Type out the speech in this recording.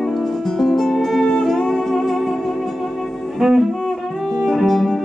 (no speech)